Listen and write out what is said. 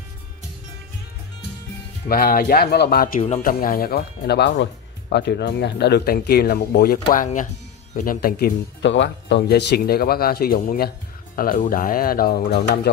Và giá em đó là 3.500.000 nha các bác, em đã báo rồi, 3.500.000 đã được tặng kèm là một bộ dây quang nha. Bên em tặng kèm cho các bác toàn dây xịn đây các bác sử dụng luôn nha. Đó là ưu đãi đầu năm cho.